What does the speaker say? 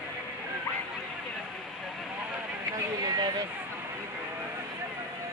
Nadie le da.